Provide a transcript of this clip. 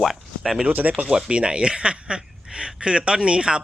วด แต่ไม่รู้จะได้ประกวดปีไหน คือต้นนี้ครับ